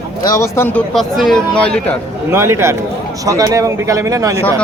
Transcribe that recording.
এই অবস্থান দুধ পাচ্ছি 9 লিটার। 9 লিটার সকালে এবং বিকালে মিলে 9 লিটার।